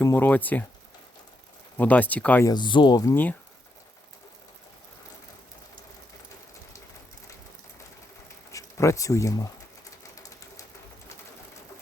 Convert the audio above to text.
Році. Вода стікає ззовні. Працюємо.